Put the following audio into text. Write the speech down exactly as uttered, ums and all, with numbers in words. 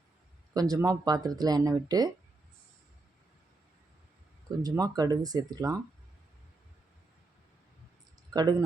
கொஞ்சமாக பாத்திரத்தில் எண்ணெய் விட்டு கொஞ்சமாக கடுகு சேர்த்துக்கலாம். கடுகு.